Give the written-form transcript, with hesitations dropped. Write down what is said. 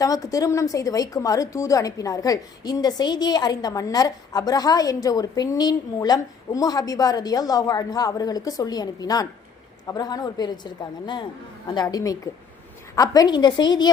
தமக்கு திருமணம் செய்து வைக்குமாறு தூது அனுப்பினார்கள். இந்த செய்தியை அறிந்த மன்னர் அப்ரஹா என்ற ஒரு பெண்ணின் மூலம் உம்மு ஹபீபா ரலியல்லாஹு அன்ஹா அவர்களுக்கு சொல்லி அனுப்பினான். அப்ரஹான்னு ஒரு பேர் வச்சிருக்காங்க என்ன அந்த அடிமைக்கு. அப்பெண் இந்த செய்தியை